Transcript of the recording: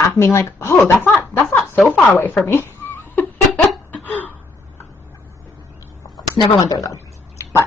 And being like, oh, that's not so far away from me. Never went there though. But